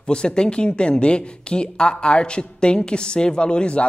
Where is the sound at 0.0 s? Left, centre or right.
Left.